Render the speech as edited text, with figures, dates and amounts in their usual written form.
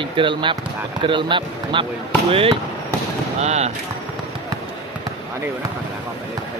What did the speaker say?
គ្រិលម៉ាប់គ្រិលម៉ាប់ម៉ាប់ឆ្វេងបាទ អានេះណាបាទកីឡាករលេខ